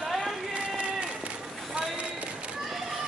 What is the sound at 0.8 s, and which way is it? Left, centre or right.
Run, right.